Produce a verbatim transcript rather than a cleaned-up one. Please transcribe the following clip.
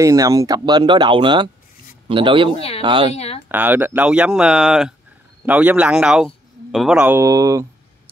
Nằm cặp bên đối đầu nữa, mình đâu dám ờ ờ đâu dám đâu dám lăn đâu, rồi bắt đầu.